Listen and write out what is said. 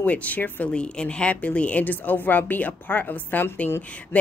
It cheerfully and happily and just overall be a part of something.